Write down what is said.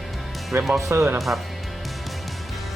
เว็บเบราว์เซอร์นะครับ